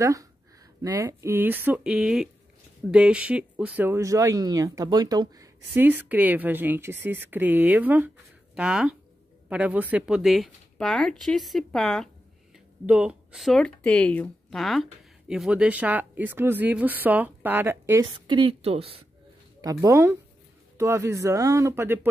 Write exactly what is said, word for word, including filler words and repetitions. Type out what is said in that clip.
Né? Isso, e deixe o seu joinha, tá bom? Então, se inscreva, gente, se inscreva, tá? Para você poder participar do sorteio, tá? Eu vou deixar exclusivo só para inscritos, tá bom? Tô avisando para depois.